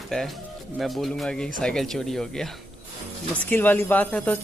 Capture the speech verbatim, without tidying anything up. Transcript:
है। मैं बोलूँगा कि साइकिल चोरी हो गया। मुश्किल वाली बात है तो।